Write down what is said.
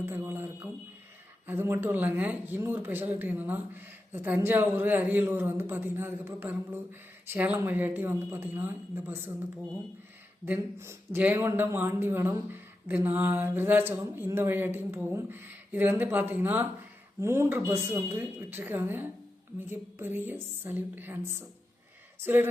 தகவலாக இருக்கும். அது மட்டும் இல்லைங்க, இன்னொரு ஸ்பெஷாலிட்டி என்னென்னா, இந்த தஞ்சாவூர், அரியலூர் வந்து பார்த்திங்கன்னா, அதுக்கப்புறம் பெரம்பலூர், சேலம் வழியாட்டி வந்து பார்த்திங்கன்னா இந்த பஸ் வந்து போகும். தென் ஜெயங்கொண்டம், ஆண்டிமடம், தென் விருதாச்சலம் இந்த வழியாட்டியும் போகும். இது வந்து பார்த்திங்கன்னா 3 பஸ் வந்து விட்டுருக்காங்க. மிகப்பெரிய சல்யூட், ஹேண்ட்ஸப்.